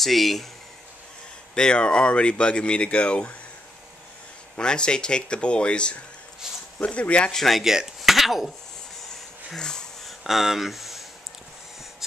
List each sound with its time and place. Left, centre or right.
0.0 s speech: centre
1.5 s speech: centre
4.6 s speech: centre
7.3 s speech: centre
7.6 s speech: centre
9.6 s speech: centre
10.0 s a sound: centre